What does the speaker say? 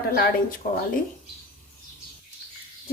ఆడించుకోవాలి.